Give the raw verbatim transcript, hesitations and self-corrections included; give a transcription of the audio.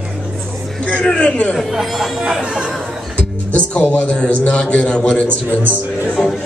Get it in there. This cold weather is not good on wood instruments.